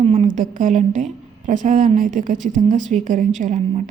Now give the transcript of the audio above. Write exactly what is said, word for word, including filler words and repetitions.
మనకు దక్కాలంటే ప్రసాదాన్ని అయితే ఖచ్చితంగా స్వీకరించాలన్నమాట.